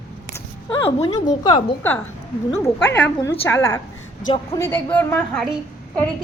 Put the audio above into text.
ও বুনু বোকা বোকা, বুনু বোকা না, বুনু চালাক। যখনই দেখবে ওর মা হাঁড়ি টাড়ি।